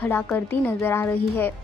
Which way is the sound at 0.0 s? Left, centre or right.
Left.